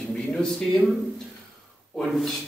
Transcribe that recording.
Minus dem. Und